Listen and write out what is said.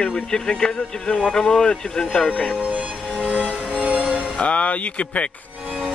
With chips and queso, chips and guacamole, chips and sour cream. You could pick.